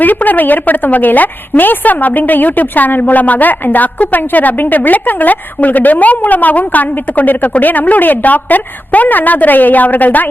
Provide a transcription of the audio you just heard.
விழிப்புணர்வை ஏற்படுத்தும் வகையில நேசம் அப்படின்ற யூடியூப் சேனல் மூலமாக இந்த அக்குபஞ்சர் அப்படின்ற விளக்கங்களை உங்களுக்கு டெமோ மூலமாகவும் காண்பித்துக் கொண்டிருக்கக்கூடிய நம்மளுடைய டாக்டர் பொன் அண்ணாதுரை ஐயா அவர்கள் தான்.